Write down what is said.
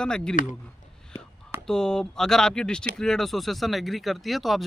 Agree होगी। तो अगर आपकी district cricket association agree करती है तो आप।